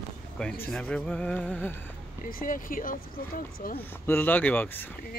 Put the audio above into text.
Going to everywhere. You see how cute those little dogs are? Little doggy bogs.